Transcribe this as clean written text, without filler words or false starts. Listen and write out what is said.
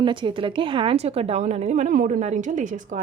ఉన్న చేతులకి హ్యాండ్స్ యొక్క డౌన్ అనేది మనం 3.5 ఇంచులు తీసేసుకోవాలి.